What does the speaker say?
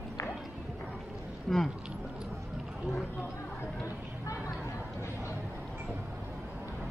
うん。